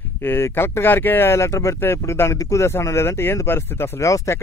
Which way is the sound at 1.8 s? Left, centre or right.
Left.